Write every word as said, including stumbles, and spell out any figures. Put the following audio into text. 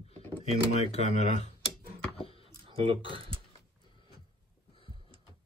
In my camera. Look.